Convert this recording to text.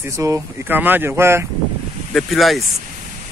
So you can imagine where the pillar is.